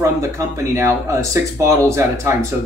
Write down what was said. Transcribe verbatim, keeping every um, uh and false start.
From the company now, uh, six bottles at a time. So.